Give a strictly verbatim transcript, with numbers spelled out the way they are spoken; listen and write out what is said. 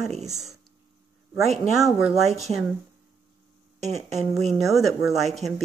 Bodies. Right now we're like him, and we know that we're like him.